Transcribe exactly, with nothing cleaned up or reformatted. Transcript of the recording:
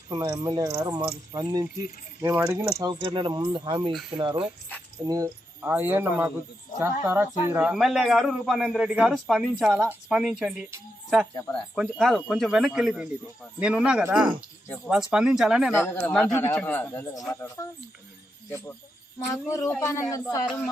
MLA గారు మాకు స్పందించి మేము అడిగిన సౌకర్యాల ముందు హామీ ఇస్తున్నారు. నీ- ఆ ఏమన్నా మాకు చేస్తారా చేయరా? ఎమ్మెల్యే గారు రూపానంద రెడ్డి గారు స్పందించాలా? స్పందించండి సార్. కొంచెం కాదు, కొంచెం వెనక్కి వెళ్ళి తీయండి. ఇది నేనున్నా కదా, వాళ్ళు స్పందించాలని నా- నన్ను చూపించండి. మాకు రూపానందం సారు.